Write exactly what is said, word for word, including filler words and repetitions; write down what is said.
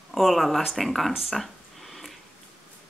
Olla lasten kanssa.